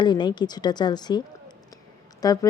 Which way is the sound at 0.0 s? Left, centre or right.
Centre.